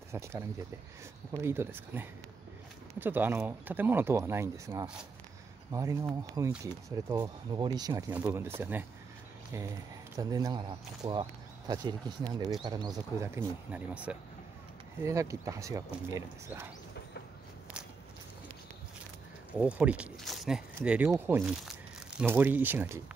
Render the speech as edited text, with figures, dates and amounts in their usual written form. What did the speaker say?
先から見てて、これ井戸ですかね。ちょっと建物等はないんですが、周りの雰囲気、それと上り石垣の部分ですよね。残念ながらここは立ち入り禁止なんで上から覗くだけになります。で、さっき言った橋がここに見えるんですが、大堀切ですね。で、両方に上り石垣。